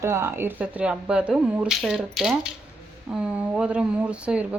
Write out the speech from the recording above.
ಇರ್ತೈತೆ ರೀ ಹಬ್ಬ ಅದು. 3 ದಿವಸ ಇರುತ್ತೆ. ಹೋದ್ರೆ 3 ದಿವಸ ಇರ್ಬೇಕು.